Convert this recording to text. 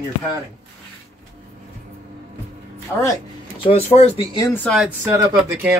Your padding. All right, so as far as the inside setup of the camper,